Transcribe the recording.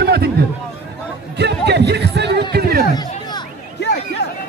Hurmatingni. Gap gap yiqsang o'tkazib beraman.